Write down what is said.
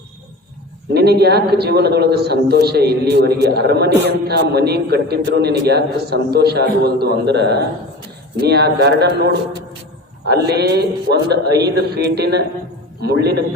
ನಿನಗೆ ಯಾಕೆ ಜೀವನದೊಳಗೆ ಸಂತೋಷ ಇಲ್ಲಿವರೆಗೆ ಅರಮನೆಯಂಥ ಮನೆ ಕಟ್ಟಿದ್ರು ನಿನಗೆ ಯಾಕೆ ಸಂತೋಷ ಆಗುವಲ್ದು ಅಂದ್ರ, ನೀ ಆ ಗಾರ್ಡನ್ ನೋಡು, ಅಲ್ಲಿ ಒಂದು 5 ಫೀಟಿನ ಮುಳ್ಳಿನ.